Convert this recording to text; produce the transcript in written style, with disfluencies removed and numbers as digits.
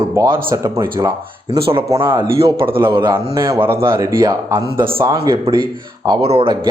பார் செட்டப்னு வச்சுக்கலாம். இன்னும் சொல்ல போனால் லியோ படத்தில் ஒரு அண்ணன் வரதா ரெடியா அந்த சாங் எப்படி அவரோட.